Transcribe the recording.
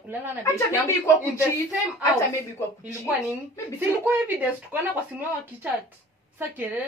Kulala na beshte yangu Hata maybe kwa in the kucheat, hata same house. maybe kwa kucheat. Ilikuwa nini? Maybe Si ilikuwa evidence tukaona kwa simu yao wakichat. Sasa kelele.